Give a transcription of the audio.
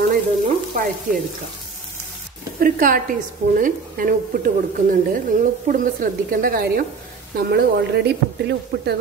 ഇതൊന്ന് വഴറ്റിയെടുക്കാം. ഒരു 1/4 ടീസ്പൂണ് ഞാൻ ഉപ്പിട്ട് കൊടുക്കുന്നുണ്ട്. നിങ്ങൾ ഉപ്പിടുമ്പോൾ ശ്രദ്ധിക്കേണ്ട കാര്യം, നമ്മൾ ഓൾറെഡി പുട്ടിൽ ഉപ്പിട്ടത്.